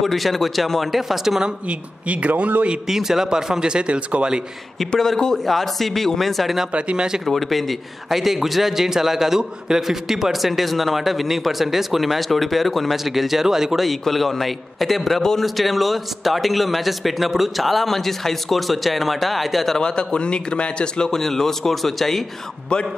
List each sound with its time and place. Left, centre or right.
0.0 s a man's voice: centre
1.7 s speech: right
2.9 s a man's voice: centre
4.9 s a man's voice: centre
6.7 s speech: right
7.2 s a man's voice: centre
13.7 s a man's voice: centre
19.8 s a man's voice: left; by 22.2 s centre